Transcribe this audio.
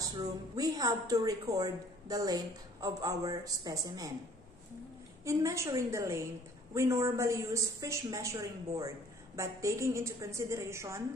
Classroom, we have to record the length of our specimen. In measuring the length, we normally use fish measuring board, but taking into consideration